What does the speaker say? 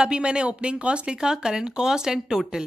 अभी मैंने opening cost लिखा, current cost and total.